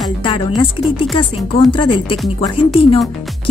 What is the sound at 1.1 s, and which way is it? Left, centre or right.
A woman's voice, centre.